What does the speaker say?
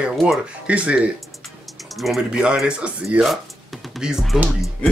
Water. He said, you want me to be honest? I said, yeah. These booty.